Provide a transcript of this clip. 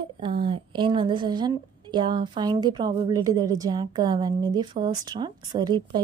End வந்து session. Yeah, find the probability that Jack won the first round. So replay.